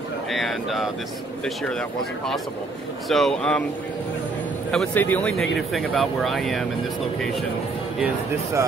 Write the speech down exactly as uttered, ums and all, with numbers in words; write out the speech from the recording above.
And uh, this, this year that wasn't possible. So um, I would say the only negative thing about where I am in this location is this uh,